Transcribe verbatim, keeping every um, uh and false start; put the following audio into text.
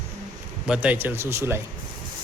બતાય, ચલ, શું શું લાઈ?